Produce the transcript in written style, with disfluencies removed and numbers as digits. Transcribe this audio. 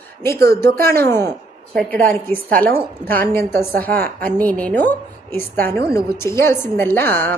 నీకు దుకాణం పెట్టడానికి స్థలం, ధాన్యంతో సహా అన్నీ నేను ఇస్తాను. నువ్వు చెయ్యాల్సిందల్లా.